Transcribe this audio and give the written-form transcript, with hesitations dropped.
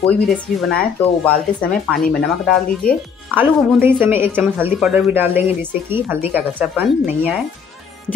कोई भी रेसिपी बनाएं तो उबालते समय पानी में नमक डाल दीजिए। आलू को भूनते ही समय 1 चम्मच हल्दी पाउडर भी डाल देंगे, जिससे कि हल्दी का कच्चापन नहीं आए।